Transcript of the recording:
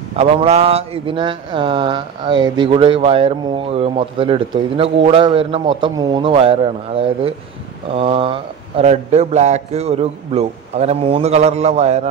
അപ്പോൾ നമ്മൾ ആ ഇതിനെ ഇതിൽ കൂടി വയർ മൊത്തത്തിൽ എടുത്തു. ഇതിന്റെ കൂടെ വരുന്ന മൊത്തം 3 വയറാണ്. അതായത് റെഡ്, ബ്ലാക്ക്, ഒരു ബ്ലൂ, അങ്ങനെ 3 കളറുള്ള വയറാണ്.